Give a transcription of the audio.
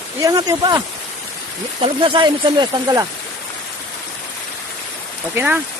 Iangat yung paa. Talog na sa imo sandals, tanggal ah. Okay na?